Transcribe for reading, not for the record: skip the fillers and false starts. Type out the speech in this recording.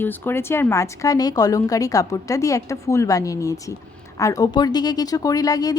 Use করেছি, আর মাঝখানে কলমকারি কাপড়টা দিয়ে একটা ফুল বানিয়ে নিয়েছি, আর ওপর দিকে কিছু কড়ি লাগিয়ে।